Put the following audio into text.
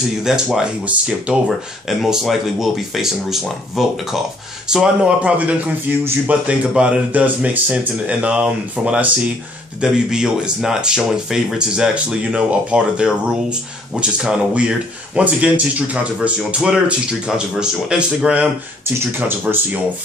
You, that's why he was skipped over and most likely will be facing Ruslan Provodnikov. So I know I probably didn't confuse you, but think about it. It does make sense. And from what I see, the WBO is not showing favorites. Is actually, you know, a part of their rules, which is kind of weird. Once again, T Street Controversy on Twitter, T Street Controversy on Instagram, T Street Controversy on